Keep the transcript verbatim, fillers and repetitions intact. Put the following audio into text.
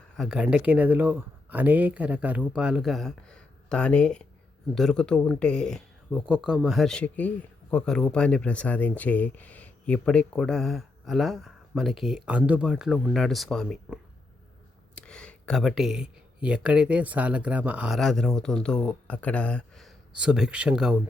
ఆ గండకి నదిలో అనేక రకాల రూపాలుగా తానే దొరుకుతూ ఉంటే ఒక్కొక్క మహర్షికి ఒక్కొక్క రూపాన్ని ప్రసాదించి ఇప్పటికి కూడా అలా మనకి అందుబాటులో ఉన్నాడు స్వామి. కాబట్టి ఎక్కడైతే సాలగ్రామ ఆరాధన అవుతుందో అక్కడ సుభిక్షంగా ఉంటుంది.